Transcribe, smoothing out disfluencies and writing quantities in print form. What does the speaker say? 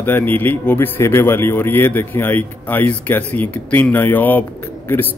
है नीली, वो भी सेबे वाली। और ये देखें आईज कैसी हैं, कितनी नायाब।